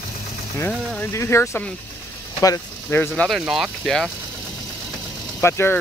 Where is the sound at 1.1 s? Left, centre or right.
Left.